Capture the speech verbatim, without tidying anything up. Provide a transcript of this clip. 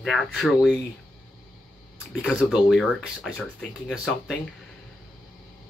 Naturally, because of the lyrics, I start thinking of something.